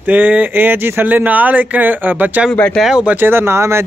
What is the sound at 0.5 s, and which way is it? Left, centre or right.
Speech, right.